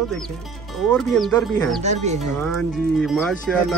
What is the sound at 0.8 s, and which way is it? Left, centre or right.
Speech, centre.